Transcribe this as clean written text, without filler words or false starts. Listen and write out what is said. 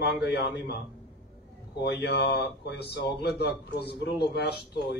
Manga i anima, koja se ogleda kroz vrlo vešto.